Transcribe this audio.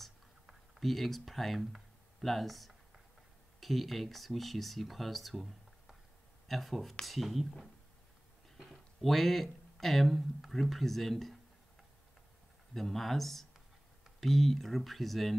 Bx prime plus kx, which is equals to f of t, where m represent the mass, b represent